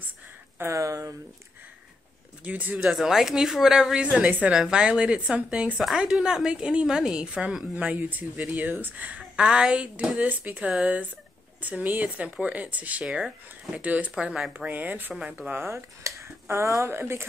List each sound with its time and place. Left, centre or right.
0.7 s speech: right
2.4 s speech: right
2.8 s a woman's voice: centre
11.6 s speech: right
13.0 s a woman's voice: centre; by 15.1 s right
15.5 s speech: right
16.9 s speech: right